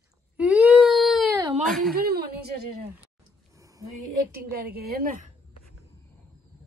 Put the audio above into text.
ए मरिन्छु नि म निचोरेर। एक्टिङ गरेको हेर्न।